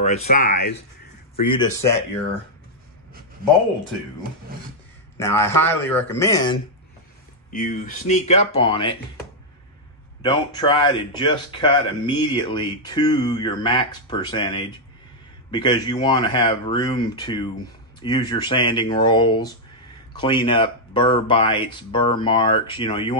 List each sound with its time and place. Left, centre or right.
0.0 s speech: left
1.3 s speech: centre
5.1 s speech: centre
7.5 s speech: left
10.2 s speech: centre